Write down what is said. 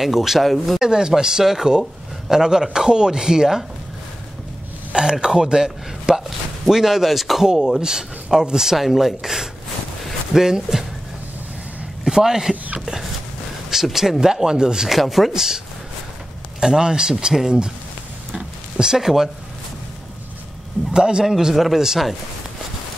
Angle. So there's my circle, and I've got a chord here and a chord there, but we know those chords are of the same length. Then if I subtend that one to the circumference and I subtend the second one, those angles have got to be the same.